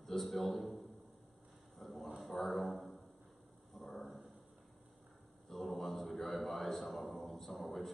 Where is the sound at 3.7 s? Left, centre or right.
Centre.